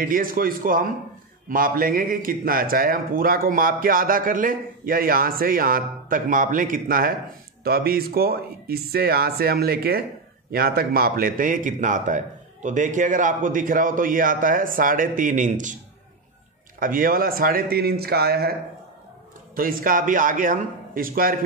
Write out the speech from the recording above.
Radius को इसको हम माप लेंगे कि कितना है, चाहे हम पूरा को माप के आधा कर लें या यहाँ से यहाँ तक माप लें कितना है। तो अभी इसको इससे यहाँ से हम लेके यहाँ तक माप लेते हैं ये कितना आता है। तो देखिए अगर आपको दिख रहा हो तो ये आता है 3.5 इंच। अब ये वाला 3.5 इंच का आया है, तो इसका अभी आगे हम स्क्वायर।